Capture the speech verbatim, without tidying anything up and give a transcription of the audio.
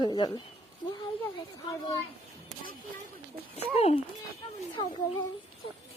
হয়ে যাবে। ছাগল। হ্যাঁ। ছাগলের।